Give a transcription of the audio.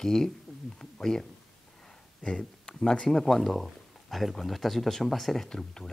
Aquí, oye, máxime cuando, a ver, cuando esta situación va a ser estructural.